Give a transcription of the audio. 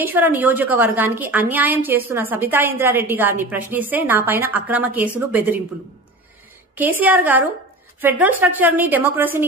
మహేశ్వర నియోజకవర్గానికి అన్యాయం చేస్తున్న సబితా ఇంద్రారెడ్డి గారిని ప్రశ్నిస్తే నా పైన అక్రమ కేసులు, బెదిరింపులు. కేసీఆర్ గారు ఫెడరల్ స్ట్రక్చర్ని, డెమోక్రసీని.